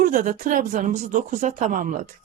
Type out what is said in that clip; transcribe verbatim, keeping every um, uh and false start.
Burada da trabzanımızı dokuza tamamladık.